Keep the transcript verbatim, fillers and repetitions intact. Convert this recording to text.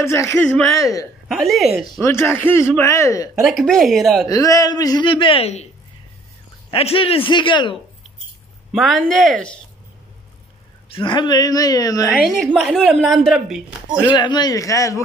ما تحكيش معايا. علاش؟ ما تحكيش معايا. راك باهي راك. لا مش اللي باهي. اعطيني السيجارو. ما عندناش. نحب عيني أنا. عينيك محلولة من عند ربي. لا عينيك عارف.